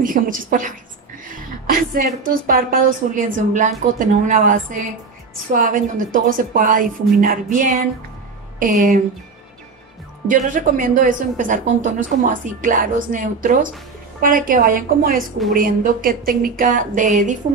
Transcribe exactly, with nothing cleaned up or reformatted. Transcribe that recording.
Dije muchas palabras. Hacer tus párpados un lienzo en blanco, tener una base suave en donde todo se pueda difuminar bien. Eh, yo les recomiendo eso, empezar con tonos como así claros, neutros, para que vayan como descubriendo qué técnica de difuminación.